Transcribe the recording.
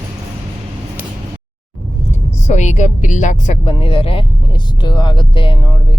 So ಈಗ bill ಹಾಕ್ಸಕ್ಕೆ ಬಂದಿದ್ದಾರೆ. ಎಷ್ಟು ಆಗುತ್ತೆ ನೋಡಬೇಕು.